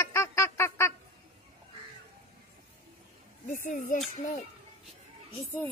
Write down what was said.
This is a snake. This is.